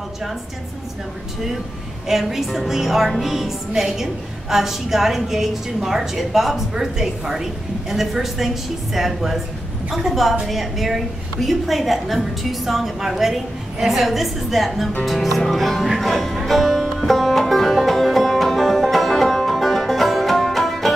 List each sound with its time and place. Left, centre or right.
2.0 s a woman's voice: centre
16.4 s music: centre